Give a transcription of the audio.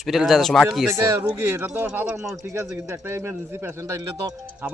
Hospital যাওয়ার সময় আটকে গেছে। রোগী, এটা তো সাধারণ মানুষ ঠিক আছে, কিন্তু একটা ইমার্জেন্সি পেশেন্ট আইলে তো।